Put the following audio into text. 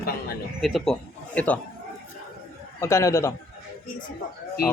Pang ano? Ito po. Ito. Magkano daw to? 15 po.